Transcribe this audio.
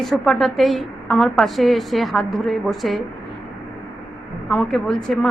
সোফাটাতেই আমার পাশে এসে হাত ধরে বসে আমাকে বলছে, মা।